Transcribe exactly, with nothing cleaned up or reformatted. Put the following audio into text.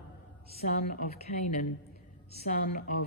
son of Canaan, son of